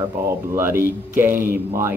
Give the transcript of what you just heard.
All bloody game. My